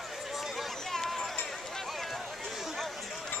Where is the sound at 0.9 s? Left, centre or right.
Centre.